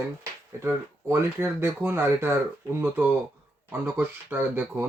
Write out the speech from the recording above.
এটার কোয়ালিটির দেখুন আর এটার উন্নত অন্ডকোষটা দেখুন।